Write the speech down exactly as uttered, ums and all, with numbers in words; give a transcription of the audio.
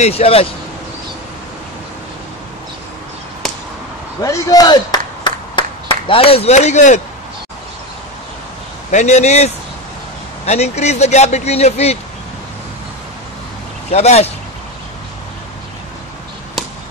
Shabash. Very good. That is very good. Bend your knees and increase the gap between your feet. Shabash.